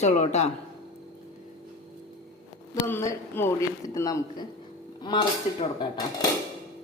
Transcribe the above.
കേട്ടോ. ഇതൊന്ന് മൂടിയെടുത്തിട്ട് നമുക്ക് മറിച്ചിട്ട് കൊടുക്കാം കേട്ടോ.